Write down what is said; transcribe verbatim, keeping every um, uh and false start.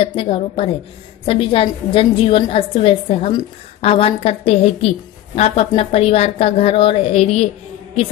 अपने घरों पर है। सभी जनजीवन अस्त व्यस्त है। हम आह्वान करते हैं कि आप अपना परिवार का घर और एरिए की।